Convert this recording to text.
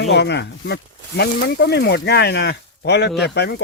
ออกน่ะ มันก็ไม่หมดง่ายนะพอเราเก็บไปมัน